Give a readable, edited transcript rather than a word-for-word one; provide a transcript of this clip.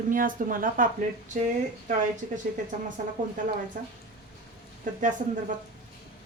मी आज तुम्हाला पापलेटचे तळायचे कसे, त्याचा मसाला कोणता लावायचा, तर त्या संदर्भात.